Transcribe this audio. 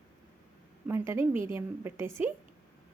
మంటని మీడియం పెట్టేసి.